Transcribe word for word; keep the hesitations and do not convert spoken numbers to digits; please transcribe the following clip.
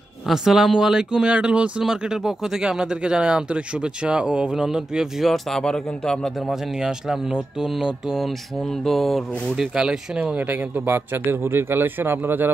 আসসালামু আলাইকুম, Airtel wholesale মার্কেটের পক্ষ থেকে আপনাদেরকে জানাই আন্তরিক শুভেচ্ছা ও অভিনন্দন। প্রিয় ভিউয়ার্স, আবারও কিন্তু আপনাদের মাঝে নিয়ে আসলাম নতুন নতুন সুন্দর হুডির কালেকশন এবং এটা কিন্তু বাচ্চাদের হুডির কালেকশন। আপনারা যারা